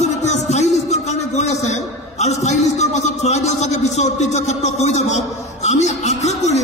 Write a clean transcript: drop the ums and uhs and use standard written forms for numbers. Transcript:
এতিয়া স্থায়ী লিষ্টৰ কাৰণে গৈ আছে আৰু স্থায়ী লিষ্টৰ পাছত চৰাইদেউ চাগে বিশ্ব ঐতিহ্য ক্ষেত্ৰ হৈ যাব। আমি আশা কৰিম।